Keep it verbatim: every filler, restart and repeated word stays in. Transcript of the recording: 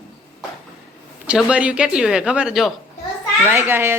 જબરિયું કેટલું હે ખબર? જો, વાયગા હે.